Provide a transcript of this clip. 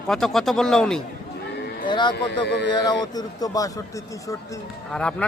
কত কত বললো উনি? এরা কত কবি, এরা অতিরিক্ত 62 63। আর আপনার?